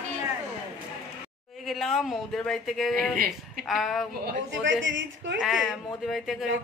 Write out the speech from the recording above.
হয়ে গেলাম মৌদের বাড়ি থেকে। হ্যাঁ, মৌদের বাড়ি থেকে।